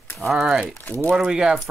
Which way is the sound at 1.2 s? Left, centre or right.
Centre.